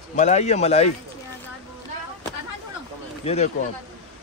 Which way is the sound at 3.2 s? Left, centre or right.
Centre.